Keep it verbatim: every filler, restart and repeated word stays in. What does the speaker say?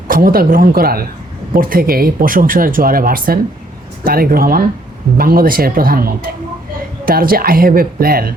ক্ষমতা গ্রহণ করার পর থেকেই প্রশংসার জোয়ারে ভাসছেন তারেক রহমান, বাংলাদেশের প্রধানমন্ত্রী। তার যে I have a plan.